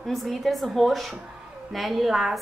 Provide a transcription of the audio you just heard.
Uns glitters roxo, né, lilás.